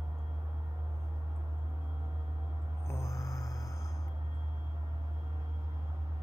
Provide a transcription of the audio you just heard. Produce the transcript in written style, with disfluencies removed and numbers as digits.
Wow.